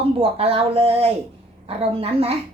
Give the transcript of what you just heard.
มณ์บวกกับเราเลย อารมณ์นั้นไหม